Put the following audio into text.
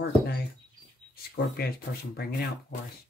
Work though. Scorpio's person, bring it out for us.